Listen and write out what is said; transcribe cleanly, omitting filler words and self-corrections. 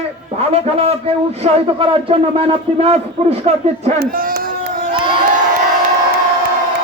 ভালো খেলাকে উৎসাহিত করার জন্য man of the match পুরস্কার দিচ্ছেন।